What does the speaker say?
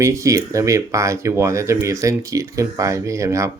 มีขีดนะพี่ปลายจีวรเนี่ยจะมีเส้นขีดขึ้นไปพี่เห็นไหมครับ